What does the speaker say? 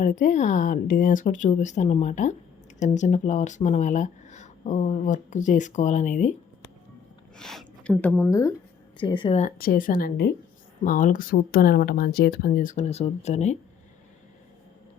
అడిగితే ఆ డిజైన్స్ కూడా చూపిస్తాను అన్నమాట. చిన్న చిన్న ఫ్లవర్స్ మనం ఎలా వర్క్ చేసుకోవాలనేది ఇంతకుముందు చేశానండి. మామూలుగా సూత్తోనే అనమాట, మన చేతి పని చేసుకునే సూత్తోనే.